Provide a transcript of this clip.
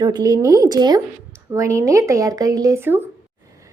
રોટલીની જેમ વણીને તૈયાર કરી લેશું.